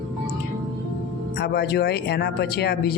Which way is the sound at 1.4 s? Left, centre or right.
Left.